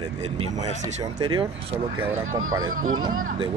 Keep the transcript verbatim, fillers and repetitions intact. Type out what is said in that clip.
El mismo ejercicio anterior, solo que ahora con pared uno de